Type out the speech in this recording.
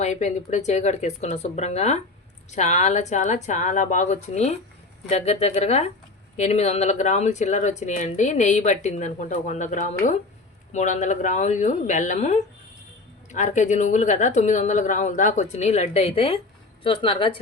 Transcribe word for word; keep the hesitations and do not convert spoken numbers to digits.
అయిపోయింది. ఇప్పుడే చేయగడికేసుకున్నా శుభ్రంగా. చాలా చాలా చాలా బాగా వచ్చినాయి. దగ్గర దగ్గరగా ఎనిమిది వందల గ్రాములు చిల్లర వచ్చినాయి అండి. నెయ్యి పట్టింది అనుకుంటా ఒక వంద గ్రాములు, మూడు వందల గ్రాములు బెల్లము, అర కేజీ నువ్వులు కదా, తొమ్మిది వందల గ్రాములు దాకా వచ్చినాయి లడ్డు అయితే. చూస్తున్నారు కదా.